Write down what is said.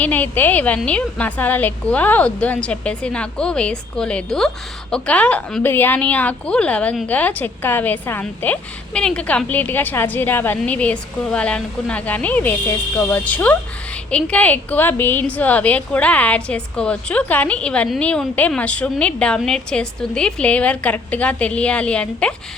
నేనైతే ఇవన్నీ మసాలాలు ఎక్కువ వద్దు అని చెప్పేసి నాకు వేసుకోలేదు. ఒక బిర్యానీ ఆకు, లవంగ, చెక్క వేసా అంతే. మీరు ఇంకా కంప్లీట్గా షాజీరా అవన్నీ వేసుకోవాలనుకున్నా కానీ వేసేసుకోవచ్చు. ఇంకా ఎక్కువ బీన్స్ అవే కూడా యాడ్ చేసుకోవచ్చు. కానీ ఇవన్నీ ఉంటే మష్రూమ్ని డామినేట్ చేస్తుంది. ఫ్లేవర్ కరెక్ట్గా తెలియాలి అంటే.